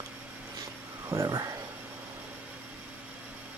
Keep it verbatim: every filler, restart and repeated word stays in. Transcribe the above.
Whatever.